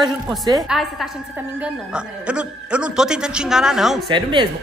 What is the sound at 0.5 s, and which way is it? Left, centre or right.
A woman's voice, centre.